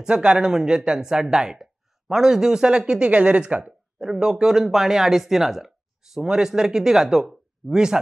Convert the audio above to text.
याचं कारण म्हणजे त्यांचा डाएट. माणूस दिवसाला किती कॅलरीज खातो? तर डोक्यावरून पाणी 2,500-3 हजार. सुमो रेसलर किती खातो? 20,000.